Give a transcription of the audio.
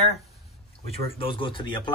Which work, those go to the apply.